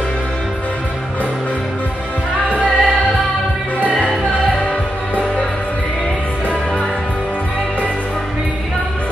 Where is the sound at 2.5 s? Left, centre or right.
Right.